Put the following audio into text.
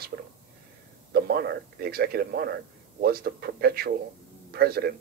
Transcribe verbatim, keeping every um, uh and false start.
Hospital. The monarch, the executive monarch, was the perpetual president.